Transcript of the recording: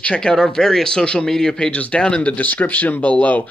Check out our various social media pages down in the description below.